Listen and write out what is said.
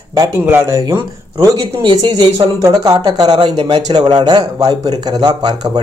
Batting விளையாடையும் ரோஹித்தும் SI ஜெய்ஸ்வாலும் தொடக்க ஆட்டக்காரராக இந்த மேட்சில் விளையாட வாய்ப்பு இருக்கிறதா பார்க்கப்படும்.